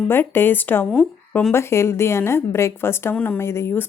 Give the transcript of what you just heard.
ரொம்ப டேஸ்ட்டாகவும் ரொம்ப ஹெல்த்தியான பிரேக்ஃபாஸ்ட்டாகவும் நம்ம இதை யூஸ்.